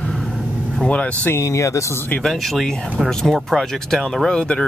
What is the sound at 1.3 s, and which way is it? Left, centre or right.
Speech, left.